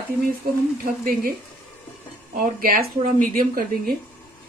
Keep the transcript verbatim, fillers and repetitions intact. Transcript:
साथ ही में इसको हम ढक देंगे और गैस थोड़ा मीडियम कर देंगे।